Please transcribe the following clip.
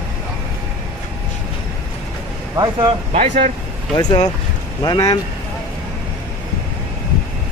Bye sir. Bye sir. Bye sir. Bye ma'am.